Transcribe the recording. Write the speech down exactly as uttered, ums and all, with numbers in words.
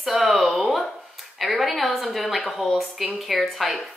So everybody knows I'm doing like a whole skincare type